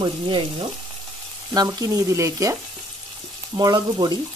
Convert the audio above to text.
മൊരിഞ്ഞു കഴിഞ്ഞു. നമുക്കിനി ഇതിലേക്ക് മുളക് പൊടി